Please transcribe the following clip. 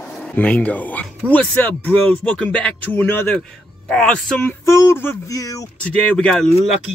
Mango. What's up, bros? Welcome back to another awesome food review. Today we got Lucky.